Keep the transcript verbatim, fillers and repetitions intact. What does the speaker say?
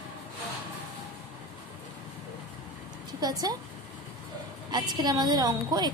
ঠিক আছে, আজকের আমাদের অঙ্ক।